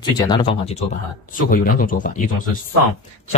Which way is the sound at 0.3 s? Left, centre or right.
Centre.